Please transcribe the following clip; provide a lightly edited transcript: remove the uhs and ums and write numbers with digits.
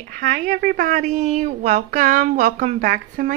Hi everybody, welcome back to my